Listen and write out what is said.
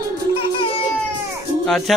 अच्छा।